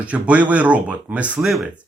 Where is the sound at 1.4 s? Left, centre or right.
Centre.